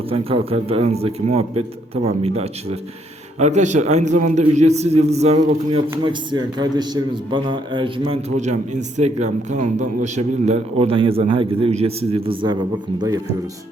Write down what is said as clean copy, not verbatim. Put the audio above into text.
Ortadan kalkar ve aranızdaki muhabbet tamamıyla açılır. Arkadaşlar, aynı zamanda ücretsiz yıldızname bakımı yaptırmak isteyen kardeşlerimiz bana Ercüment Hocam Instagram kanalından ulaşabilirler. Oradan yazan herkese ücretsiz yıldızname bakımı da yapıyoruz.